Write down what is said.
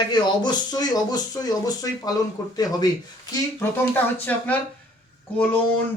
অবশ্যই অবশ্যই অবশ্যই পালন করতে হবে। কি? প্রথমটা হচ্ছে আপনার কোলন।